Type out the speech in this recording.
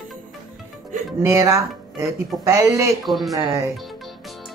Nera, tipo pelle con.